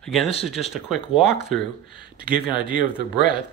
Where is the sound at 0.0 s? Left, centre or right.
Centre.